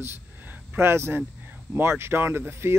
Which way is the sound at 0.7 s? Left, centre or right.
Right.